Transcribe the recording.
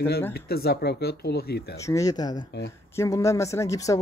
Bitta заправка ga to'liq yetadi. Shunga yetadi. Ha. Keyin bundan masalan.